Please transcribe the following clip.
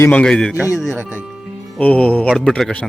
ಈ ಮಂಗ ಇದಕ್ಕೆ? ಈ ಇದು ಇರಕ್ಕಾಗಿ. ಓಹೋ, ಹೊಡೆದ್ಬಿಟ್ರೆ ಕಷ್ಟ.